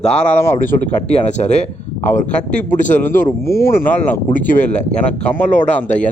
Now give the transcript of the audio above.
தாராளமாக அப்படின்னு சொல்லிட்டு கட்டி அணைச்சார். அவர் கட்டி பிடிச்சதுலேருந்து ஒரு 3 நாள் நான் குளிக்கவே இல்லை. ஏன்னா கமலோட அந்த